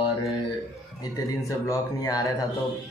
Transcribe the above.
और इतने दिन से ब्लॉग नहीं आ रहा था तो।